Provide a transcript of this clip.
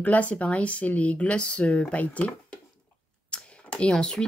Donc là, c'est pareil, c'est les gloss pailletés. Et ensuite,